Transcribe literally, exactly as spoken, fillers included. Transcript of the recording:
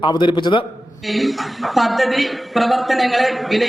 അവതരിപ്പിച്ചത്. പദ്ധതി പ്രവർത്തനങ്ങളെ വില.